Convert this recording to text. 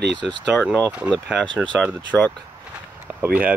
So starting off on the passenger side of the truck, we have